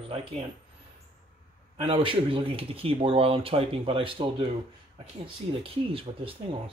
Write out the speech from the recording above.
I can't. I know I should be looking at the keyboard while I'm typing, but I still do. I can't see the keys with this thing on.